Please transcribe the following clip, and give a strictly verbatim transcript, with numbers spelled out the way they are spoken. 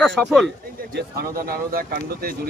সফল? যে সারদা নারদা কাণ্ডতে।